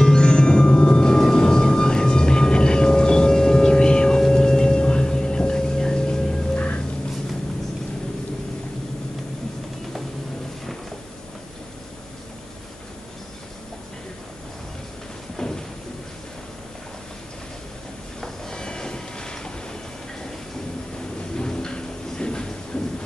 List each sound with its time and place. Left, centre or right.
0.0 s music: centre
6.5 s music: left
15.3 s a sound: centre
18.2 s train: centre
21.4 s a sound: centre
22.7 s train: left